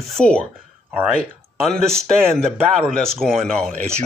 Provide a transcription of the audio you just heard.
Four, all right, understand the battle that's going on. As you